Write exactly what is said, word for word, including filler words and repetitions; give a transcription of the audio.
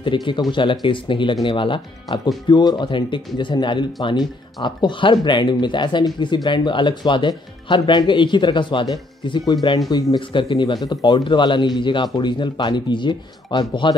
तरीके का कुछ अलग टेस्ट नहीं लगने वाला। आपको प्योर ऑथेंटिक जैसे नारियल पानी आपको हर ब्रांड में मिलता है। ऐसा नहीं कि किसी ब्रांड में अलग स्वाद है, हर ब्रांड का एक ही तरह का स्वाद है, किसी कोई ब्रांड कोई मिक्स करके नहीं बनता। तो पाउडर वाला नहीं लीजिएगा, आप ओरिजिनल पानी पीजिए और बहुत।